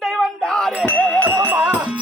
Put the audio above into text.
வந்தாரே.